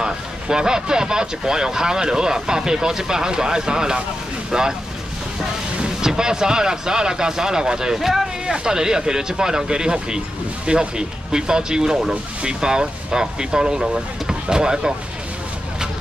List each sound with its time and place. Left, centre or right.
0.0 s speech: centre
5.8 s speech: centre